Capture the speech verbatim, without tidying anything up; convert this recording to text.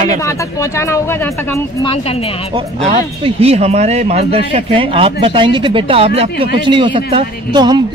वहाँ तक पहुँचाना होगा जहाँ तक हम मांग करने आए। और आप ही हमारे मार्गदर्शक हैं, आप बताएंगे कि बेटा आप आपके कुछ नहीं हो सकता तो हम।